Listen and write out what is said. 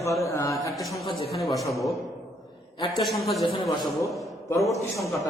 একটা সংখ্যা যেখানে বসাবো, পরবর্তী সংখ্যাটা।